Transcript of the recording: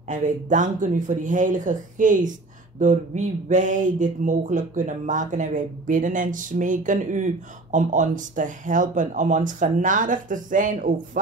En wij danken u voor die Heilige Geest, door wie wij dit mogelijk kunnen maken. En wij bidden en smeken u om ons te helpen, om ons genadig te zijn, o.